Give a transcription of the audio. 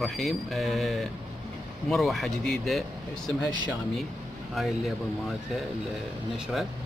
الرحيم. مروحة جديدة اسمها الشامي، هاي ال label مالتها النشرة.